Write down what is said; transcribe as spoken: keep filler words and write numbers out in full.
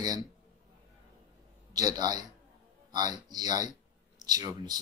Again, Z I I E I Robinson.